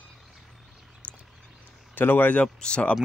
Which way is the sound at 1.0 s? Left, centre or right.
Left.